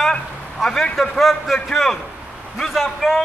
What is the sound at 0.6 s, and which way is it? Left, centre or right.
A man's voice, centre.